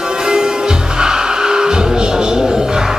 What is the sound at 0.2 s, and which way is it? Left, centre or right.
Music, centre.